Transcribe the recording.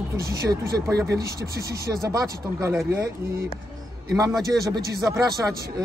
Którzy się tutaj pojawiliście, przyszliście zobaczyć tą galerię i mam nadzieję, że będziecie zapraszać.